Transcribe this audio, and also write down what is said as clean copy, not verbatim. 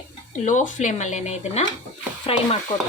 Low ಫ್ಲೇಮಲ್ಲೇ ಇದನ್ನು fry ಮಾಡ್ಕೋಬೇಕು.